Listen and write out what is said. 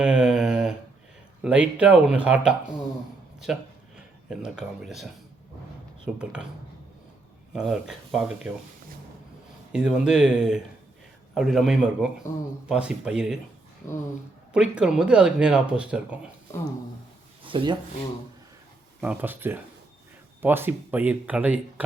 லைட்டாக, ஒன்று ஹாட்டாக. சே, என்ன காம்பினேஷன், சூப்பர்க்கா, நல்லா இருக்கு பார்க்கறக்கேவும். இது வந்து அப்படி ரம்மியமாக இருக்கும். பாசி பயிறு. புளிக்குழம்பு வந்து அதுக்கு நேர் ஆப்போசிட்டாக இருக்கும். சரியா? நான் ஃபஸ்ட்டு பாசிப்பயிர்.